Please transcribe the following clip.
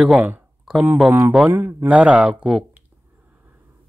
근본본 나라국.